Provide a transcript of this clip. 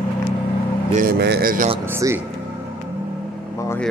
Yeah, man, as y'all can see, I'm out here.